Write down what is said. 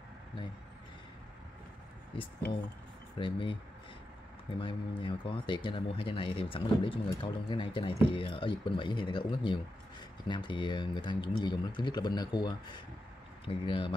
Đây XO Remy. Ngày mai nhà có tiệc cho nên mua hai chai này thì sẵn làm clip cho mọi người coi luôn. Cái này chai này thì ở Việt bên Mỹ thì người ta uống rất nhiều, Việt Nam thì người ta cũng vừa dùng lắm. Thứ nhất là bên khu.